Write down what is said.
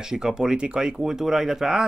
Esik a politikai kultúra, illetve.